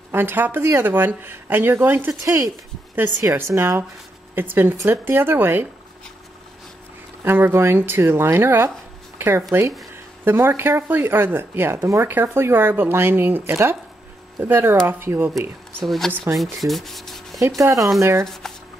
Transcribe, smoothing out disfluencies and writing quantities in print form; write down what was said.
On top of the other one, and you're going to tape this here. So now it's been flipped the other way, and we're going to line her up carefully. The more careful you, or the, yeah, the more careful you are about lining it up, the better off you will be. So we're just going to tape that on there.